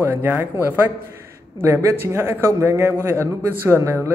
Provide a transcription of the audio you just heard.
Phải là nhái, không phải fake. Để biết chính hãng hay không thì anh em có thể ấn nút bên sườn này.